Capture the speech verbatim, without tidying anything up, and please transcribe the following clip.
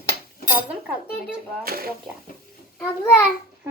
Fazla mı kattım acaba? Yok ya. Abla.